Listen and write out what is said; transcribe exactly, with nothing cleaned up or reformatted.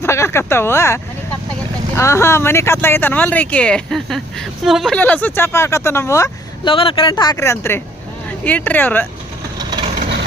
ಆಗಾಕತ್ತಾವು. ಹಾಂ, ಮನೆ ಕತ್ಲಾಗೈತೆ ಅನ್ವಲ್ರಿ ಈಕಿ. ಮೊಬೈಲ್ ಎಲ್ಲ ಸ್ವಿಚ್ ಆಫ್ ಹಾಕತ್ತ ನಮ್ಮ. ಲೋಗನ ಕರೆಂಟ್ ಹಾಕ್ರಿ ಅಂತ್ರಿ, ಇಟ್ರಿ ಅವ್ರು.